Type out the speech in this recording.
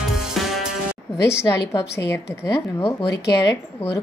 veg lollipop செய்யறதுக்கு நம்ம ஒரு கேரட், ஒரு